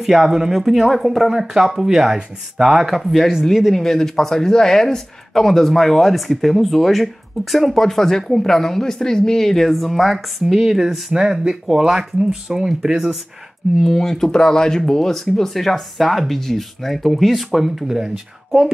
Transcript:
Confiável, na minha opinião, é comprar na Capo Viagens, tá? A Capo Viagens, líder em venda de passagens aéreas, é uma das maiores que temos hoje. O que você não pode fazer é comprar na 123 Milhas, Max Milhas, né, Decolar, que não são empresas muito para lá de boas, que você já sabe disso, né? Então o risco é muito grande. Compre